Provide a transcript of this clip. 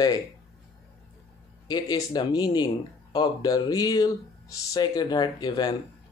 It is the meaning of the real Sacred Heart event.